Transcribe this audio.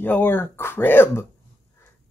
Your crib.